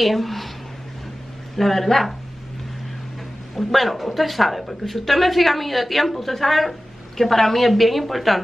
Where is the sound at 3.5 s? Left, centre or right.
Centre.